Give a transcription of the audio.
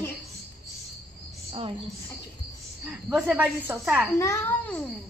Onde? Aqui. Você vai me soltar? Não!